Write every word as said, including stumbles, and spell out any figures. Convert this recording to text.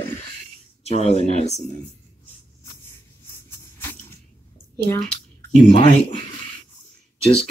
Charlie Madison then. Yeah. You might just.